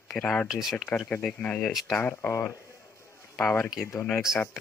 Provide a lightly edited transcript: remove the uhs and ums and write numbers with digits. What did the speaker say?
फिर hard reset करके देखना है, ये स्टार और पावर की दोनों एक साथ।